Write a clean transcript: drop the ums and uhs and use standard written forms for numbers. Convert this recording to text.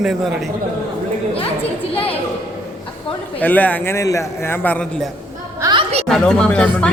Ready. ഞാൻ ചിരിച്ചില്ല. Account. അല്ല, അങ്ങനെയല്ല, ഞാൻ പറഞ്ഞിട്ടില്ല. Hello mummy കണ്ടോണ്ടിരിക്കും.